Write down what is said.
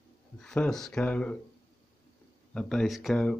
The first coat, a base coat.